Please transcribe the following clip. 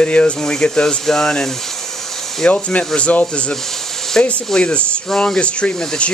Videos when we get those done, and the ultimate result is basically the strongest treatment that you